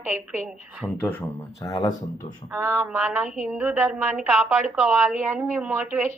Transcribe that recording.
అయిపోయింది. సంతోషం అమ్మా, చాలా సంతోషం. మన హిందూ ధర్మాన్ని కాపాడుకోవాలి అని మేము మోటివేషన్.